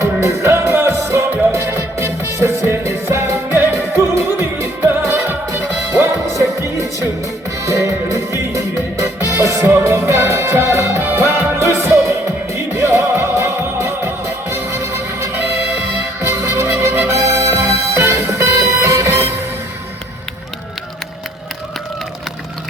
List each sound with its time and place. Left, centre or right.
0.0 s music: right